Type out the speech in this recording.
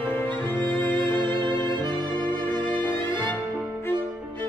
(no speech)